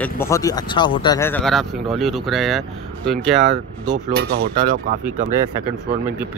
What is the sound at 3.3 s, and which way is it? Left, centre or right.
Speech, right.